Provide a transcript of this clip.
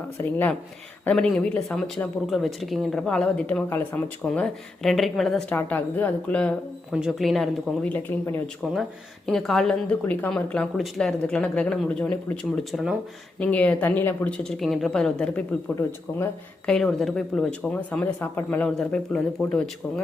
சரிங்களா? அதே மாதிரி நீங்கள் வீட்டில் சமைச்சுலாம் பொருட்களை வச்சுருக்கீங்கன்றப்ப அளவாக திட்டமாக காலைல சமைச்சிக்கோங்க. 2:30க்கு மேலே தான் ஸ்டார்ட் ஆகுது. அதுக்குள்ளே கொஞ்சம் க்ளீனாக இருந்துக்கோங்க. வீட்டில் க்ளீன் பண்ணி வச்சுக்கோங்க. நீங்கள் காலைலேருந்து குளிக்காமல் இருக்கலாம், குளிச்சுட்டுலாம் இருந்துக்கலாம். கிரகணம் முடிஞ்சோடனே குளிச்சு முடிச்சிடணும். நீங்கள் தண்ணியெலாம் பிடிச்சி வச்சுருக்கீங்கன்றப்ப அதில் ஒரு தர்பை புல் போட்டு வச்சுக்கோங்க. கையில் ஒரு தர்பை புல் வச்சுக்கோங்க. சமைச்ச சாப்பாடு மேலே ஒரு தர்பை புல் வந்து போட்டு வச்சுக்கோங்க.